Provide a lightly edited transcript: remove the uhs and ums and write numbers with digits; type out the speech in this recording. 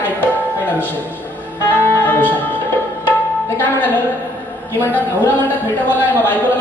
ऐका, पहिला विषय, पहिला विषय. ते काय म्हणाल की म्हणतात, नवरा म्हणतात फेटवाला आहे, मग बायकोला.